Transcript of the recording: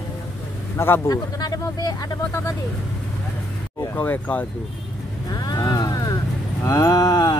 Nak kabur. Takut kena ada mobil, ada motor tadi. Oh, KWK tu. Ah.